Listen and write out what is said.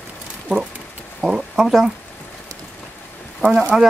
ほら、あら、アムちゃん。アムちゃん、アムちゃん。